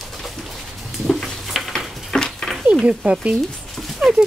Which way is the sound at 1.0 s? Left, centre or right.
Centre.